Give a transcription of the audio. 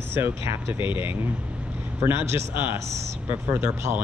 So captivating for not just us, but for their pollinators.